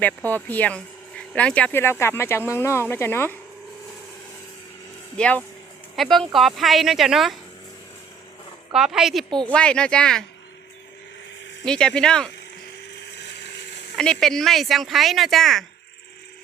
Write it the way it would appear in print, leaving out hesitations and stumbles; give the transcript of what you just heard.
แบบพอเพียง หลังจากที่เรากลับมาจากเมืองนอกเนาะจ้ะเนาะ เดี๋ยวให้เบิ่งกอไผ่เนาะจ้ะเนาะ กอไผ่ที่ปลูกไว้เนาะจ้า นี่จ้ะพี่น้อง อันนี้เป็นไม้สังไผ่เนาะจ้า